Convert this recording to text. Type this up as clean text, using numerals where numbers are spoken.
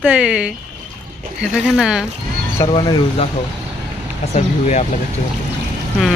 हे बघा ना. सर्वांना व्ह्यू दाखव, कसा व्ह्यू आहे आपल्या गच्चीवर.